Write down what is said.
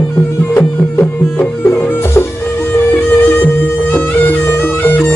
(no speech)